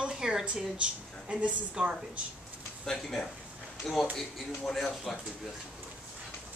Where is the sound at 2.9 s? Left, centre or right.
Centre.